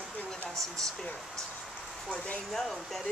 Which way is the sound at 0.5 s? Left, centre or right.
Centre.